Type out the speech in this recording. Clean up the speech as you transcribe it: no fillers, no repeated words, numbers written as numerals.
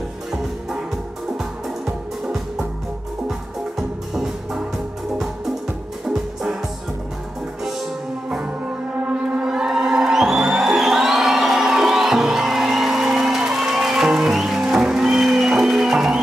Dancing in sleep.